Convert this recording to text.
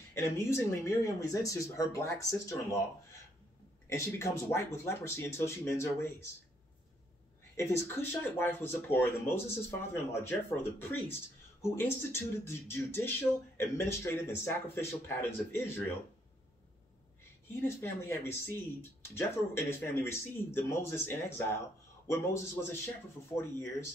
And amusingly, Miriam resents her black sister-in-law, and she becomes white with leprosy until she mends her ways. If his Cushite wife was Zipporah, then Moses' father-in-law, Jethro, the priest, who instituted the judicial, administrative, and sacrificial patterns of Israel, he and his family had received, Jethro and his family received the Moses in exile, where Moses was a shepherd for 40 years.